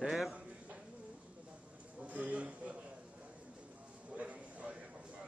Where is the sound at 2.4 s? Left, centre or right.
Right.